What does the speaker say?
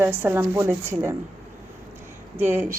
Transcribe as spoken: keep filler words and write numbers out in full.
সাল্লাম বলেছিলেন যে।